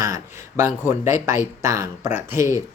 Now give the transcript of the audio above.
าส บางคนได้ไปต่างประเทศ